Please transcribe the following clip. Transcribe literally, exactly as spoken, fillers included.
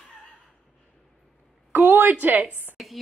Gorgeous! If you